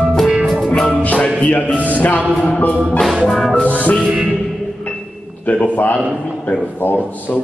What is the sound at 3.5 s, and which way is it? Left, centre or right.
Music, left.